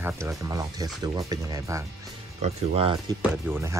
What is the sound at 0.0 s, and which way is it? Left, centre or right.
Speech, centre.